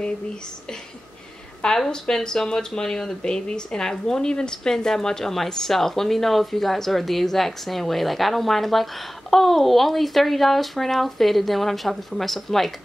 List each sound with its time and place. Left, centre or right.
1.9 s a woman's voice: centre
3.2 s a woman's voice: left; by 12.7 s centre